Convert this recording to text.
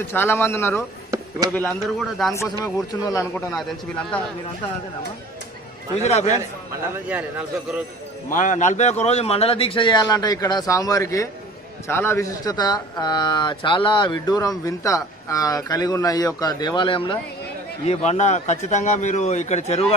చాలా మంది ఉన్నారు. ఇప్పుడు వీళ్ళందరూ కూడా దానికోసమే కూర్చున్న వాళ్ళు అనుకుంటా నాకు తెలిసి. మీరంతా అదేనమ్మా? చూసిరా ఫ్రెండ్స్, 41 రోజు మండల దీక్ష చేయాలంటే ఇక్కడ స్వామివారికి చాలా విశిష్టత, చాలా విడ్డూరం వింత కలిగి ఉన్న ఈ యొక్క దేవాలయంలో ఈ బండ ఖచ్చితంగా మీరు ఇక్కడ చెరువు.